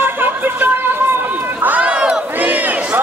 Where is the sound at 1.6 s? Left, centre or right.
Right.